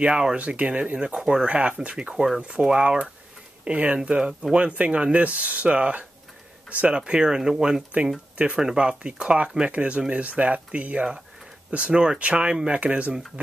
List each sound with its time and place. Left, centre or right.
0.0 s speech: centre